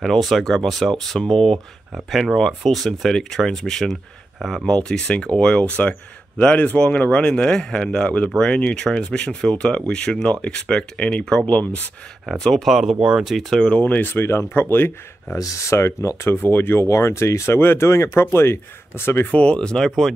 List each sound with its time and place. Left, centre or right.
0.0 s speech: centre
4.4 s speech: centre
4.6 s speech: centre
12.4 s speech: centre
12.6 s speech: centre
13.5 s speech: centre
13.7 s speech: left
15.3 s speech: left
16.3 s speech: left
16.8 s speech: left
19.3 s speech: centre